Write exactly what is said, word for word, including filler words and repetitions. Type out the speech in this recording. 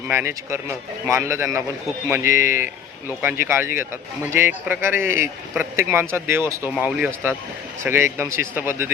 Manage करणं मानलं त्यांना पण खूप, म्हणजे लोकांची काळजी घेतात. म्हणजे एक प्रकारे प्रत्येक माणसात देव असतो, माऊली असतात सगळे एकदम शिस्त पद्धती.